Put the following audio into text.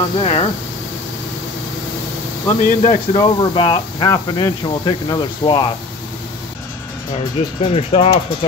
On there. Let me index it over about half an inch and we'll take another swath. We're just finished off with